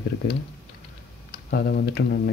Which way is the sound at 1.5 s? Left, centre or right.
Left.